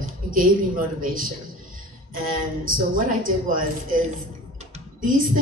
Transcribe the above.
You gave me motivation. And so what I did was, is these things.